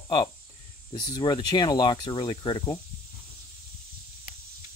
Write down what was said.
Up. This is where the channel locks are really critical.